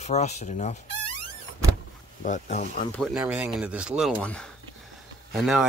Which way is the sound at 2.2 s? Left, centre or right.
Left.